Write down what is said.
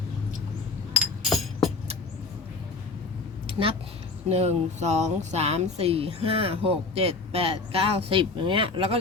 นับ1 2 3 4 5 6 7 8 9 10อย่างเงี้ยแล้วก็